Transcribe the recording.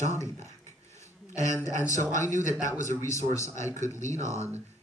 Johnny back. And so I knew that that was a resource I could lean on.